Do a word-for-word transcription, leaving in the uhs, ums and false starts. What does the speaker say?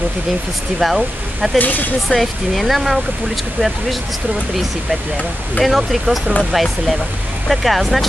От един фестивал, а те никак не са евтини. Една малка поличка, която виждате, струва тридесет и пет лева. Едно трико струва двайсет лева. Така, значи.